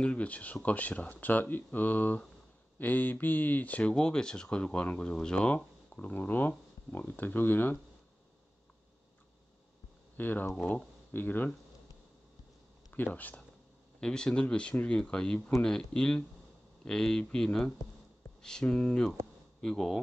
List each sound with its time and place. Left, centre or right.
0.0 s speech: centre
10.1 s speech: left
12.9 s speech: left; by 20.0 s centre